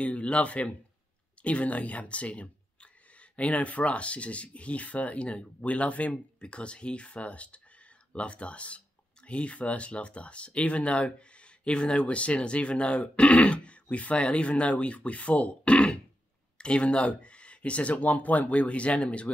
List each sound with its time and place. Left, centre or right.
0.0 s speech: left